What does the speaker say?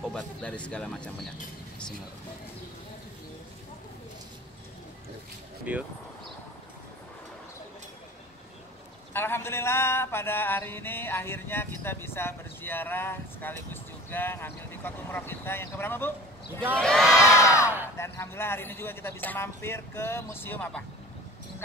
Obat dari segala macam penyakit. Bismillahirrahmanirrahim. Alhamdulillah pada hari ini akhirnya kita bisa berziarah sekaligus juga ngambil miqat umroh kita yang keberapa, Bu? 3. Dan alhamdulillah hari ini juga kita bisa mampir ke museum apa?